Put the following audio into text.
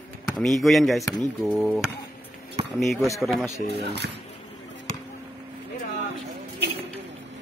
Amigo yan guys, amigo. Amigo scoring machine.